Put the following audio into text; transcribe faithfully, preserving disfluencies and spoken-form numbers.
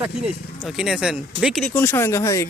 কিনেছি। তো কিনেছেন। বিক্রি কোন সময় হয়?